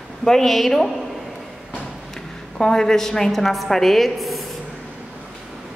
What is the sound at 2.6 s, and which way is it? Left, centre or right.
A woman's voice, centre.